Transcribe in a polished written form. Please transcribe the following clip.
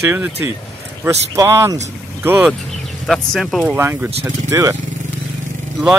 Opportunity. Respond good. That's simple language, how to do it.